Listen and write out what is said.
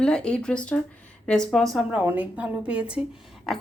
এই ড্রেসটার রেসপন্স আমরা অনেক ভালো পেয়েছি।